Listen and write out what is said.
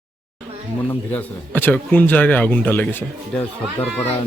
আমার নাম ধীরাজ রায়। আচ্ছা, কোন জায়গায় আগুনটা লেগেছে? এটা সর্দারপাড়া।